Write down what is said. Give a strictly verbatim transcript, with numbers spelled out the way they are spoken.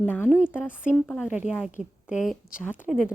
ನಾನು ಈ ಥರ ಸಿಂಪಲಾಗಿ ರೆಡಿ ಆಗಿದ್ದೆ. ಜಾತ್ರೆ.